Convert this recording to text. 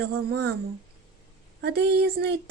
Його маму. А де її знайти?